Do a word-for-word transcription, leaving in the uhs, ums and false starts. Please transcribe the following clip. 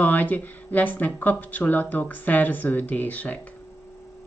Vagy lesznek kapcsolatok, szerződések.